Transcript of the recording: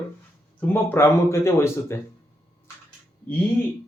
ತುಂಬ ಪ್ರಾಮುಖ್ಯತೆ ವಹಿಸುತ್ತೆ. ಈ.